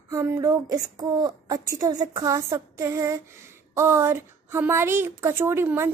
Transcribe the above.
हम लोग इसको अच्छी तरह से खा सकते हैं और हमारी कचौड़ी मन।